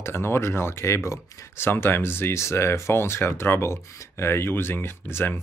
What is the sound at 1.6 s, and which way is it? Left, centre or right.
Speech, left.